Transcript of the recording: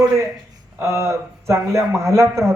चांगल्या महालात राहतो.